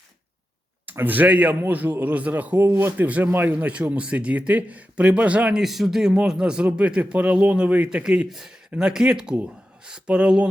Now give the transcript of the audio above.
Вже я можу розраховувати, вже маю на чому сидіти. При бажанні сюди можна зробити поролоновий такий накидку з поролоновим.